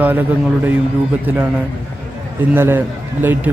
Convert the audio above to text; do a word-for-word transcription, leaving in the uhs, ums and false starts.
ജാലകങ്ങളുടെയും രൂപത്തിലാണ് ഇന്നലെ ലൈറ്റ്.